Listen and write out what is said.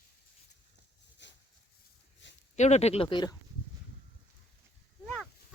કેવડો ઢગલો કર્યો?